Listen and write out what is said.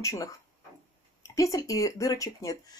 Петель и дырочек нет.